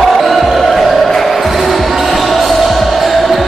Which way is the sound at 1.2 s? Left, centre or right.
Centre.